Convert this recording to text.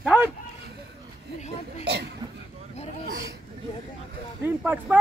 3-55।